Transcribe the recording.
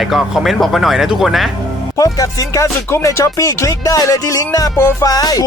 ก็คอมเมนต์บอกกันหน่อยนะทุกคนนะ พบกับสินค้าสุดคุ้มใน Shopee คลิกได้เลยที่ลิงก์หน้าโปรไฟล์